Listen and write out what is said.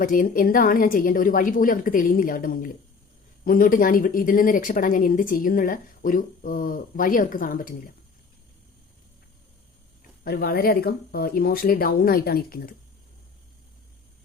പറ്റില്ല. എന്താണ് ഞാൻ ചെയ്യേണ്ടത്? ഒരു വഴി പോലും അവർക്ക് തെളിയുന്നില്ല അവരുടെ മുന്നിൽ. മുന്നോട്ട് ഞാൻ ഇതിൽ നിന്ന് രക്ഷപ്പെടാൻ ഞാൻ എന്ത് ചെയ്യുന്നുള്ള ഒരു വഴി അവർക്ക് കാണാൻ പറ്റുന്നില്ല. അവർ വളരെയധികം ഇമോഷണലി ഡൗൺ ആയിട്ടാണ് ഇരിക്കുന്നത്.